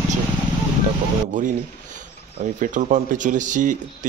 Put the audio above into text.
তেলটা প্রথমে ভরিয়ে নিই। আমি পেট্রোল পাম্পে চলে এসেছি।